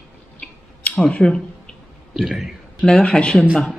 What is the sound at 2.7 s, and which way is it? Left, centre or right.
Speech, centre.